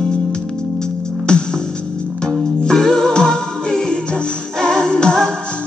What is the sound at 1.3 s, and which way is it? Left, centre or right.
Music, left.